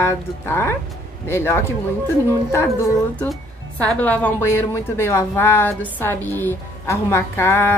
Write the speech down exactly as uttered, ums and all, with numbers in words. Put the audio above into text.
tá? Melhor que muito, muito adulto. Sabe lavar um banheiro muito bem lavado, sabe arrumar a casa.